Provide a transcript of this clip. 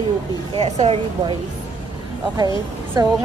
UP. Kaya sorry boys. Okay? So,